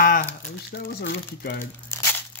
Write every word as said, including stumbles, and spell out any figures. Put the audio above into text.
I wish that was a rookie card.